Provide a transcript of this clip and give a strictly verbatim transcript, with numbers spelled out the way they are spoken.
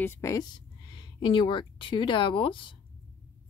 Space, and you work two doubles.